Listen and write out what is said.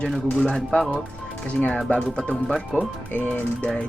Naguguluhan pa ako kasi nga bago pa tong barko and